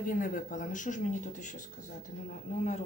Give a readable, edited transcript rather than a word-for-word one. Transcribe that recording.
Не випала. Ну що ж мені тут ще сказати? Ну, народ.